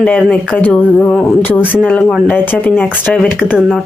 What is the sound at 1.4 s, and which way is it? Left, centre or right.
Speech, left.